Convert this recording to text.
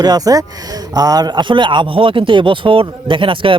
আছে। আর আসলে আবহাওয়া কিন্তু এবছর দেখেন আজকে।